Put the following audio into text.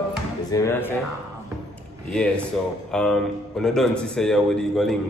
You see me I say? Yeah, so when I done see say you would go link.